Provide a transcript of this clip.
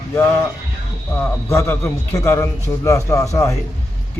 या अपघाताचं मुख्य कारण शोधलं असता असं आहे. की